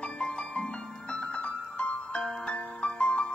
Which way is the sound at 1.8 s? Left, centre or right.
Left.